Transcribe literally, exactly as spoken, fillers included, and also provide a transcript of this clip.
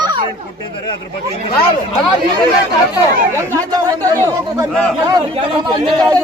Complaint ಕೊಟ್ಟಿದ್ದಾರೆ, ಅದ್ರ ಬಗ್ಗೆ.